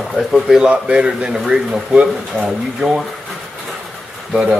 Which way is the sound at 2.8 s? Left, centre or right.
Centre.